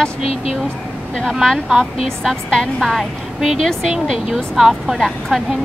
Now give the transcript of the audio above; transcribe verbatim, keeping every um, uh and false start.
Reduce the amount of this substance by reducing the use of product containing.